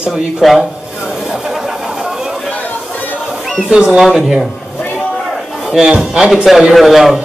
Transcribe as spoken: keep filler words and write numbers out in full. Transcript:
Some of you cry. Who feels alone in here? Yeah, I can tell you're alone.